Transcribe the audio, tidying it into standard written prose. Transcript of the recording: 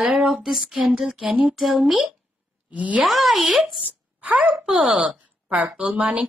Color of this candle, can you tell me? Yeah, it's purple. Purple মানে